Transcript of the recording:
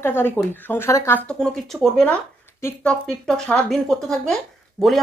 তাড়াতাড়ি করি, সংসারে কাজ তো কোনো কিচ্ছু করবে না, টিকটক টিকটক সারাদিন করতে থাকবে। বলি।